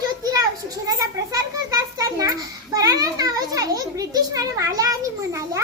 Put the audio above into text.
ज्योतिराव शिक्षणाचा प्रसार करत असताना फराना नावाच्या एक ब्रिटिश मॅडम आल्या आणि म्हणाल्या.